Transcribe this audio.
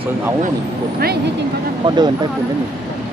เบิ่งเอานี่ ไม่ที่จริงเขาจะ พอเดินไปคุณได้นี่